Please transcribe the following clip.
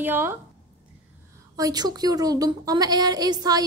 Ya. Ay çok yoruldum ama eğer ev sahibi